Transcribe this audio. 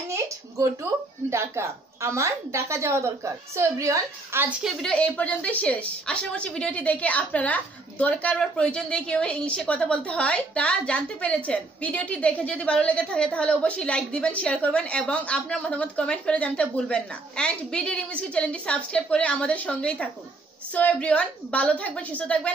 Need go to Dhaka. আমার ঢাকা যাওয়া দরকার। সো এভরিওয়ান, আজকের ভিডিও এই পর্যন্তই শেষ। আশা করছি ভিডিওটি দেখে আপনারা দরকার বা প্রয়োজন দিয়ে কিভাবে ইংলিশে কথা বলতে হয় তা জানতে পেরেছেন। ভিডিওটি দেখে যদি ভালো লেগে থাকে, তাহলে অবশ্যই লাইক দিবেন, শেয়ার করবেন এবং আপনার মতামত কমেন্ট করে জানতে ভুলবেন না। And BD Dream school চ্যানেলটি সাবস্ক্রাইব করে আমাদের সঙ্গেই থাকুন। সো এভরিওয়ান, ভালো থাকবেন, সুস্থ থাকবেন।